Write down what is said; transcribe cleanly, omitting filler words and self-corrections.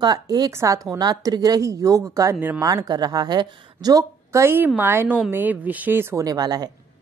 का एक साथ होना त्रिग्रही योग का निर्माण कर रहा है, जो कई मायनों में विशेष होने वाला है।